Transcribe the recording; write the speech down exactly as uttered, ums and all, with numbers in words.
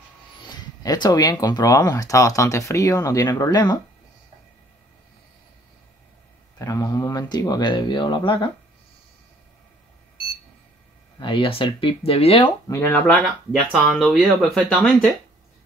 Esto bien, comprobamos, está bastante frío, no tiene problema. Esperamos un momentico a que dé video la placa. Ahí hace el pip de video. Miren la placa, ya está dando video perfectamente.